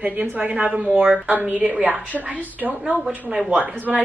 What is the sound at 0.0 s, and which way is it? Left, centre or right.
A woman's voice, right.